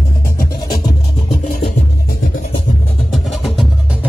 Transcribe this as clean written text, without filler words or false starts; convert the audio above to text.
(no speech)